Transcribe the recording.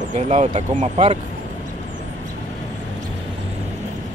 Lo que es el lado de Takoma Park.